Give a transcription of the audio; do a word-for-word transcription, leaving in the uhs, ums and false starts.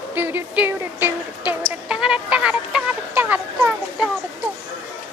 Do do do do do do do da da da da da da da da da.